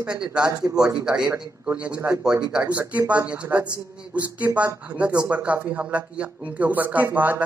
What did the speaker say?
पहले राज के बॉडीगार्ड पर गोलियां चलाई, बॉडीगार्ड। उसके बाद भगत सिंह ने, उसके बाद भगत उनके ऊपर काफी हमला किया, उनके ऊपर काफी। बाद।